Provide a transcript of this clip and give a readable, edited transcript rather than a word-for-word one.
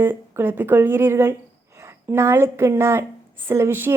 குழப்பிக்கொள்கிறீர்கள். நாளுக்கு நாள் சில விஷய.